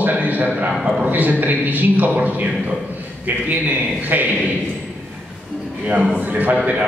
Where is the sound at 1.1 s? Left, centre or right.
Right.